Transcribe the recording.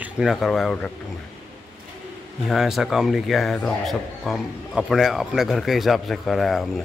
बिना करवाया हो ट्रैक्टर में। यहाँ ऐसा काम नहीं किया है, तो हम सब काम अपने अपने घर के हिसाब से कराया हमने।